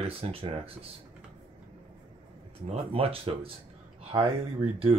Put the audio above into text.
Ascension axis. It's not much though, it's highly reduced.